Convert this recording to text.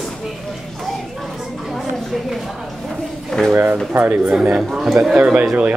Here we are in the party room, man. I bet everybody's really